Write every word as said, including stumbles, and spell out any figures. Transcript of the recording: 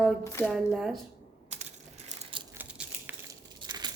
Güzeller.